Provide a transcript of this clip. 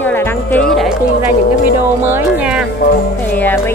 Như là đăng ký để Tiên ra những cái video mới nha. Thì bây